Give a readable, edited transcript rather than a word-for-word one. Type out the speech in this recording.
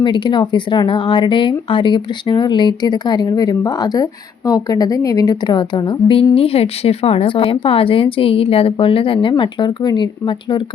Medical ഓഫീസറാണ്. ആരുടെയും ആരോഗ്യ പ്രശ്നങ്ങൾ റിലേറ്റ് ചെയ്ത കാര്യങ്ങൾ വരുമ്പോൾ അത് നോക്കേണ്ടത് നെവിന്റെ ഉത്തരവാദിത്തമാണ്. ബിന്നി ഹെഡ് ഷെഫാണ്. സ്വയം പാചകം ചെയ്യില്ല, അതുപോലെ തന്നെ മറ്റുള്ളവർക്ക്.